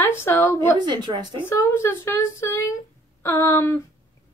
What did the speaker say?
So it was interesting. So it was interesting.